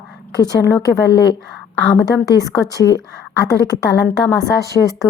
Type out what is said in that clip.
కిచెన్లోకి వెళ్ళి ఆముదం తీసుకొచ్చి అతడికి తలంతా మసాజ్ చేస్తూ.